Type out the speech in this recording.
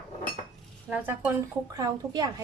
เราจะคนคลุกเคล้าทุกอย่างให้